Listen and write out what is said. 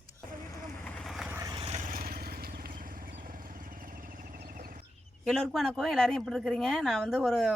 எல்லோருக்கும் வணக்கம். எல்லோரும் எப்படி இருக்கிறீங்க? நான் வந்து ஒரு